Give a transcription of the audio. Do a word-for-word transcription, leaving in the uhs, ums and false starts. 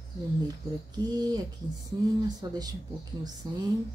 Vermelho por aqui, aqui em cima, só deixa um pouquinho sem.